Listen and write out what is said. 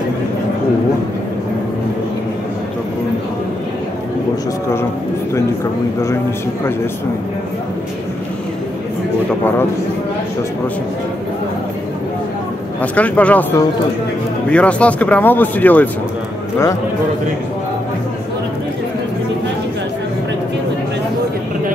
Ого. Такой, больше скажем, стендик как бы даже не сельскохозяйственный. Вот аппарат. Сейчас спросим. А скажите, пожалуйста, вот в Ярославской прям области делается? Да? Город Рыбинск. Город Рыбинск, механика, проектирует, производит, продает.